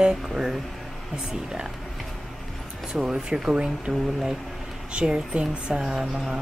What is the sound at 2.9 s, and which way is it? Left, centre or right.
Speech, centre.